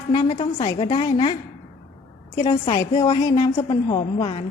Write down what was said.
นะไม่ต้องใส่ก็ได้นะ ที่เราใส่เพื่อว่าให้น้ำซุปมันหอมหวาน